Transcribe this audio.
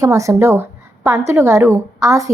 మాసంలో పంతులు గారు ఆ.